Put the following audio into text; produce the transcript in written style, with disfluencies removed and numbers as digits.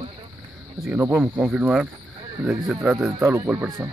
Así que no podemos confirmar de que se trate de tal o cual persona.